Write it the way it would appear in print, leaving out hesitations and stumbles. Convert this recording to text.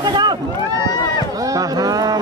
Kaham.